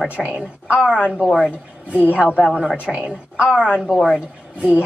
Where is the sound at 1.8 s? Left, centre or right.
Right.